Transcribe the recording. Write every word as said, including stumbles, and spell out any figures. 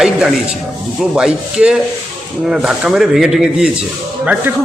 Bike দাঁড়িয়েছিল, দুটো বাইককে উম, ধাক্কা মেরে ভেঙে টেঙে দিয়েছে। বাইকটা খুব।